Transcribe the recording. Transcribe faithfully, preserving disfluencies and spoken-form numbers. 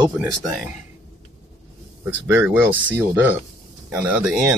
Open this thing. Looks very well sealed up. On the other end,